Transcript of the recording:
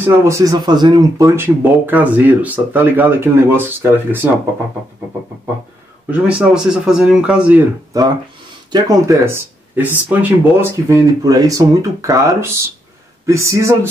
Ensinar vocês a fazerem um punching ball caseiro. Tá ligado aquele negócio que os caras ficam assim, ó, pá, pá, pá, pá, pá, pá, pá. Hoje eu vou ensinar vocês a fazerem um caseiro, tá? O que acontece? Esses punching balls que vendem por aí são muito caros, precisam de